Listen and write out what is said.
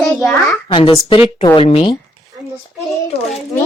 And the Spirit told me. And the Spirit told me.